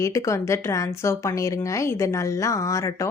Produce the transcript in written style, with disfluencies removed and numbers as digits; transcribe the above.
பிளேட்டுக்கு வந்து ட்ரான்ஸ்ஃபர் பண்ணிடுங்க. இது நல்லா ஆறட்டும்.